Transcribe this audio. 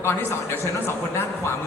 กรที่สองเดี๋ยวเชิญทั้งสองคนด้านขวามือ